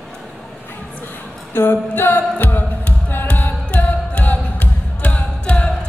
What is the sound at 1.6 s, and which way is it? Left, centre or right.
A capella, left.